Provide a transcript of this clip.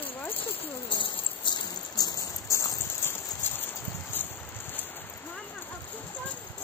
Мама, а кто там?